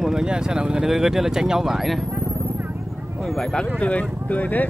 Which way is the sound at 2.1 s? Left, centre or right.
Right.